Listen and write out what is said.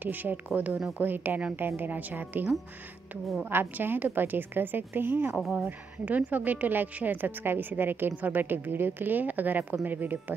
T shirt को दोनों को ही 10 ऑन 10 देना चाहती हूँ। तो आप चाहें तो परचेज़ कर सकते हैं। और don't forget to like, share and subscribe इसी तरह के इन्फॉर्मेटिव वीडियो के लिए। अगर आपको मेरे वीडियो पसंद।